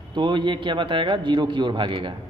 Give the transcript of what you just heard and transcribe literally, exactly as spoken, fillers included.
तो ये क्या बताएगा, जीरो की ओर भागेगा।